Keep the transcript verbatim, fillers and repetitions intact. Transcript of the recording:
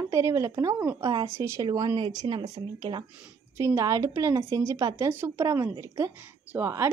பெரிய விளக்குனா as usual one வச்சு நம்ம சமைக்கலாம். ஸோ இந்த அடுப்பில் நான் செஞ்சு பார்த்தேன், சூப்பராக வந்திருக்கு. ஸோ.